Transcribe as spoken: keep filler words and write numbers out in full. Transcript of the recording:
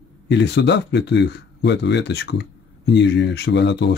Или сюда вплету их, в эту веточку, в нижнюю, чтобы она толще.